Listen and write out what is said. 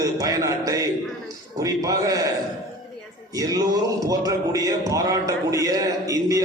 பயண அட்டை, குறிப்பாக எல்லோரும் போற்றக்கூடிய பாராட்டக்கூடிய இந்திய.